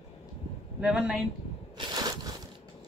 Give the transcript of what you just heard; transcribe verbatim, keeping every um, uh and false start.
Eleven ninety.